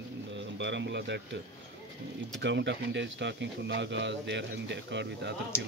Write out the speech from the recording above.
Baramulla that if the government of India is talking to Nagas, they are having the accord with other people.